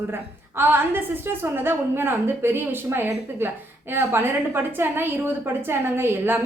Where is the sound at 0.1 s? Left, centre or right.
Right.